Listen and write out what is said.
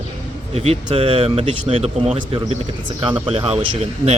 Від медичної допомоги співробітники ТЦК наполягали, що він не